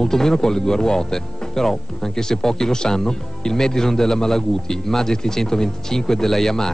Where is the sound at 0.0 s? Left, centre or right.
Centre.